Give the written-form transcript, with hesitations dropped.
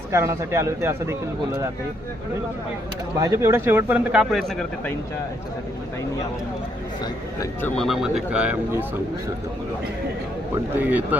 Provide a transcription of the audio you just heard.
कारणासाठी आले होते असं देखील बोललं जात आहे. भाजप एवढ्या शेवटपर्यंत का प्रयत्न करते ताईंच्या ह्याच्यासाठी, म्हणजे ताईंनी यावं म्हणून? साहेब, त्यांच्या मनामध्ये काय मी सांगू शकत नाही, पण ते येतात.